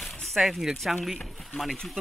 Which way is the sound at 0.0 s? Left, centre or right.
Centre.